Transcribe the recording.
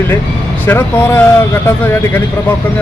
शरद पवार गटाचा या ठिकाणी प्रभाव कमी.